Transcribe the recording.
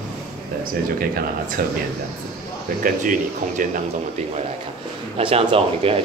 对，所以就可以看到它侧面这样子。对，根据你空间当中的定位来看，那像这种你跟。